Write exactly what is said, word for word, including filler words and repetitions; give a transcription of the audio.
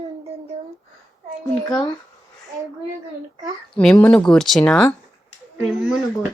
ఇంకా మిమ్మును గూర్చిన మిమ్మును.